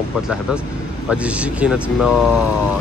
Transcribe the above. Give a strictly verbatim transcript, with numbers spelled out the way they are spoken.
rond-point الحباس. غادي تجي كاينه تما.